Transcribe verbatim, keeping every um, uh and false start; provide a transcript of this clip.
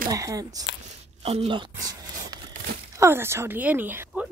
My hands. A lot. Oh, that's hardly any. What?